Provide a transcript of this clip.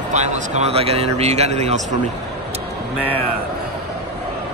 Finalists coming up. I got an interview. You got anything else for me? Man.